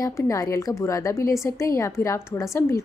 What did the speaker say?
या फिर नारियल का बुरादा भी ले सकते हैं, या फिर आप थोड़ा सा मिल्क।